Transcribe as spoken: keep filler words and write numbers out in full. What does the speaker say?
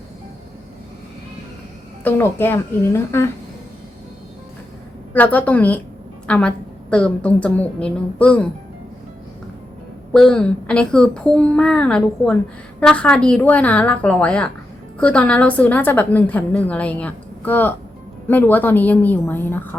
ตรงโหนกแก้มอีกนิดนึงอะ แล้วก็ตรงนี้เอามาเติมตรงจมูกนิดนึงปึ้ง ปึ้ง อันนี้คือพุ่งมากนะทุกคน ราคาดีด้วยนะ หลักร้อยอะ่ะ คือตอนนั้นเราซื้อน่าจะแบบหนึ่งแถมหนึ่งอะไรอย่างเงี้ย ก็ ไม่รู้ว่าตอนนี้ยังมีอยู่ไหมนะคะ